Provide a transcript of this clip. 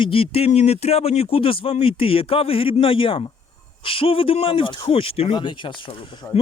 Відійти, мені не треба нікуди з вами йти. Яка вигрібна яма? Що ви до мене хочете, люди? На даний час що ви бажаєте?